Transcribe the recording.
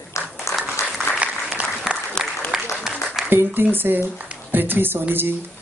Painting से पृथ्वी सोनी जी।